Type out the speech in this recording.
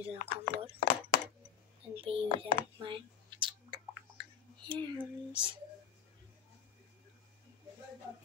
Using a comb board and be using my hands.